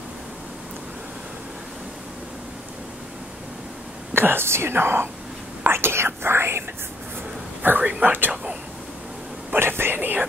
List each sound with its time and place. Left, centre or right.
4.1 s speech: right
5.7 s whispering: right
7.6 s speech: right
9.6 s speech: right